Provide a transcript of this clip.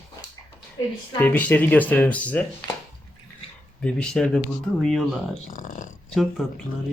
Bebişler. Bebişleri gösterelim size. Bebişler de burada uyuyorlar. Çok tatlılar.